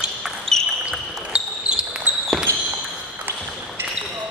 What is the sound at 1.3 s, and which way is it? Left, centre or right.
Basketball bounce, centre.